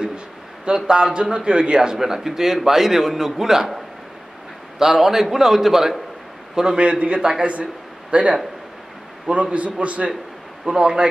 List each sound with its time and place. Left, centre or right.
0.7 s a man's voice: right
6.8 s a man's voice: right
7.2 s a man's voice: centre
8.1 s a man's voice: right
10.6 s speech: right